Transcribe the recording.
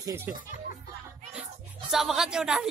Sama kan udah.